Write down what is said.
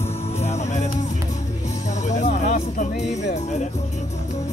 Ela merece o título. Os caras estão na raça também, hein, velho? Merece o título.